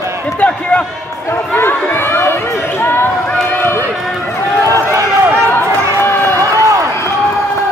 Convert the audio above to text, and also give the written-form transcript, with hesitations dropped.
Get there, Kira.